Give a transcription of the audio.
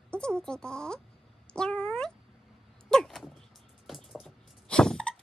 位置について、よーい、ドン。